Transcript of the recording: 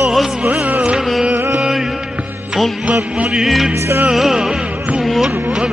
Ozmanay, ondan munitam.